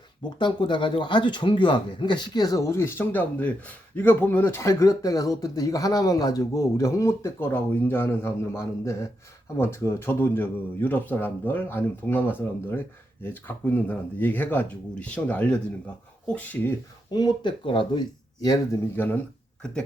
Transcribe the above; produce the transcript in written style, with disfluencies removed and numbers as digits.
목단 꽂아가지고 아주 정교하게. 그러니까 쉽게 해서 우리 시청자분들이 이거 보면은 잘 그렸다 해서 어떨 때 이거 하나만 가지고 우리 홍무 때 거라고 인정하는 사람들 많은데, 한번 그 저도 이제 그 유럽 사람들 아니면 동남아 사람들, 예, 갖고 있는 사람들 얘기해가지고 우리 시청자 알려드리는가, 혹시 홍무 때 거라도 예를 들면 이거는 그때.